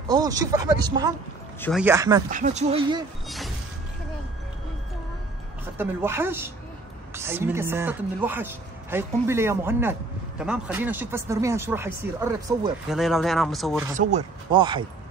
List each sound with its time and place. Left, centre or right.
0.1 s speech: centre
2.2 s speech: right
3.3 s a sound: centre
5.8 s speech: centre
13.9 s speech: centre